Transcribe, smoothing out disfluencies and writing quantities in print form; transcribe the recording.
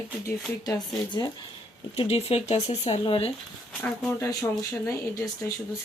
একটু ডিফেক্ট আছে, যে একটু ডিফেক্ট আছে সালোয়ারে, আর কোনোটাই সমস্যা নাই। এই ড্রেসটাই শুধু।